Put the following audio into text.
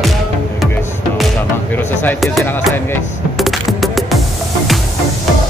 Ayan guys, mga kasama. Pero sa site yun sila nakasign guys.